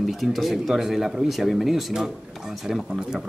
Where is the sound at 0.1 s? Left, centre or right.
Centre.